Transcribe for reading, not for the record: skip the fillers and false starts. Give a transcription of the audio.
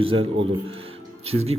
Güzel olur. Çizgi.